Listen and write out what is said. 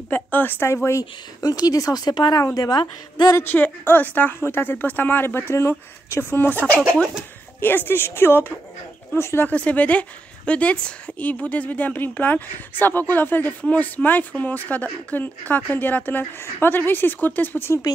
Pe ăsta îi voi închide sau separa undeva, deoarece ăsta, uitați-l pe ăsta mare, bătrânul, ce frumos s-a făcut, este șchiop, nu știu dacă se vede, vedeți, îi puteți vedea în prim plan, s-a făcut la fel de frumos, mai frumos ca când era tânăr. Va trebui să-i scurtez puțin pe